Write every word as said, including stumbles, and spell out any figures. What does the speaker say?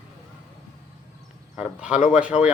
আর ভালোবাসাও।